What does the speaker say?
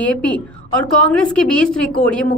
और कांग्रेस के बीच त्रिकोणीय।